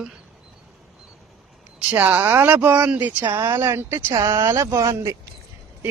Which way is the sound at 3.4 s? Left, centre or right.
Right.